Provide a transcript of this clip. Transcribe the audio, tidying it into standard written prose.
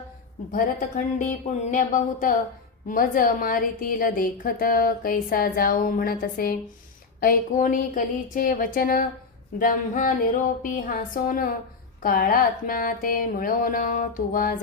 भरतखंडी पुण्य बहुत, मज मारितील देखत कैसा जाओ म्हणतसे. ऐकोनी कलीचे वचन, ब्रह्मा निरोपी हासोन, काळात्म्या ते मिळोन तुवा.